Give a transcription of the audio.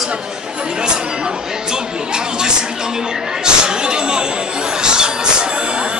皆様にはゾンビを退治するための塩玉をお渡しします。